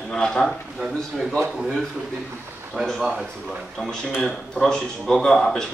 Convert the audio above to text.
Jonatan, dann müssen wir Gott um Hilfe bitten, bei der Wahrheit zu bleiben. To musimy prosić Boga, abyśmy